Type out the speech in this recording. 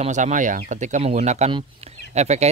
Sama-sama ya, ketika menggunakan efek.